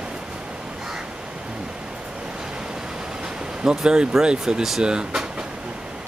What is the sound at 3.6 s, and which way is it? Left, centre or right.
Speech, right.